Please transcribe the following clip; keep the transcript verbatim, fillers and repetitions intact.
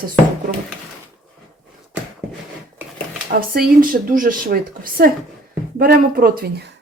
З цукром. А все інше дуже швидко. Все, беремо противень.